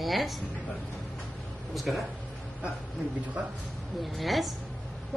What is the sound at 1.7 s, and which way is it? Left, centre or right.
Speech, centre.